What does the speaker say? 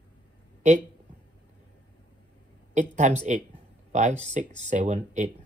8 8 times 8, 5, 6, 7, 8.